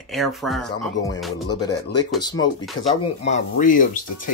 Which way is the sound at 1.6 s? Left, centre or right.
Centre.